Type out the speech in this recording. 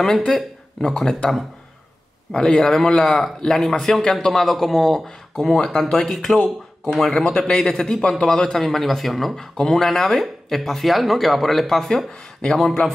Nos conectamos, ¿vale? Y ahora vemos la animación que han tomado como tanto xCloud como el Remote Play de este tipo han tomado esta misma animación, ¿no? Como una nave espacial, ¿no? Que va por el espacio, digamos en plan.